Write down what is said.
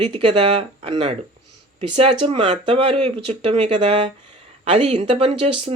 ప్రీతి కదా అన్నాడు. పిశాచం మా అత్తవారి వైపు చుట్టమే కదా, అది ఇంత పని చేస్తుంది.